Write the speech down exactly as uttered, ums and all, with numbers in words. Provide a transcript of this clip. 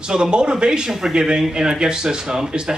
So the motivation for giving in a gift system is to